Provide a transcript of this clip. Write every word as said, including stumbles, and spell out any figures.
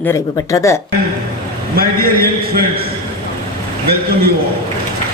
நிறைவு பெற்றது. My dear young friends, welcome you all.